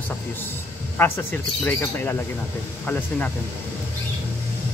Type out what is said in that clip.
Sa fuse. Sa circuit breaker na ilalagay natin. Kalasin natin to.